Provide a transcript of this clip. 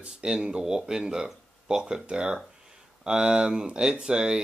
It's in the bucket there. It's a